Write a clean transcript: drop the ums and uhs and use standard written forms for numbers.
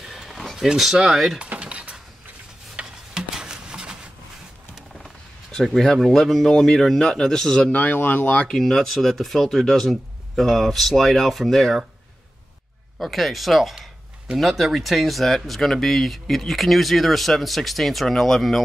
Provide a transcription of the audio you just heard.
Inside, looks like we have an 11 millimeter nut. Now this is a nylon locking nut so that the filter doesn't slide out from there. Okay, so the nut that retains that is going to be, you can use either a 7/16 or an 11 mm.